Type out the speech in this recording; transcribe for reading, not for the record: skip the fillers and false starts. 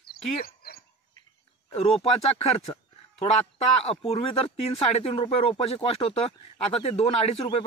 की रोपाचा खर्च थोडा आत्ता पूर्वी तर 3-3.5 रुपये रोपाची कॉस्ट होतं, आता ते 2-2.5 रुपये.